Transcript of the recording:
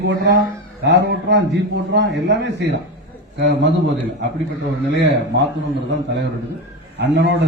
ஓட்டுறான், car ஓட்டுறான், jeep ஓட்டுறான், எல்லாமே செய்யறான் மது போதையில். அப்படிப்பட்ட ஒரு நிலையை மாத்தணுங்கிறது தான் தலைவருடையது. அண்ணனோட.